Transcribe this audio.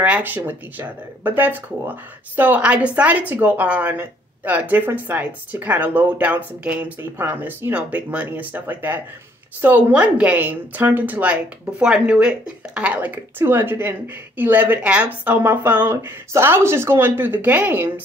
Interaction with each other, but that's cool. So I decided to go on different sites to kind of load down some games they promised, you know, big money and stuff like that. So one game turned into like, before I knew it, I had like 211 apps on my phone. So I was just going through the games.